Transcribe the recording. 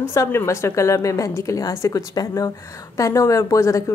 सब ने mustard colour में मेहंदी के लिहाज से कुछ पहना हुआ है और बहुत ज़्यादा।